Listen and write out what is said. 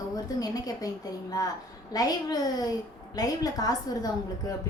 ஒவ்வொருத்தவங்க என்ன கேட்பீங்க தெரியுங்களா? லைவ்ல காசு வருதா உங்களுக்கு?